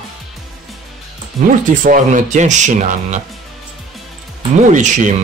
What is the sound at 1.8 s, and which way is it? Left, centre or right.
Speech, right.